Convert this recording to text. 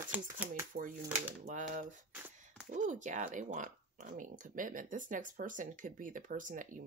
Who's coming for you new in love? Ooh, yeah, they want, I mean, commitment. This next person could be the person that you